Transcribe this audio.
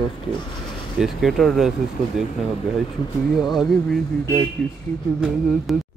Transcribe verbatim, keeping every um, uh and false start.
के skater dresses को देखने का बेहद शुक्रिया। आगे भी इसी टाइप की स्केटर ड्रेसेस।